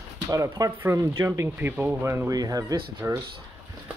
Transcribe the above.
But apart from jumping people when we have visitors,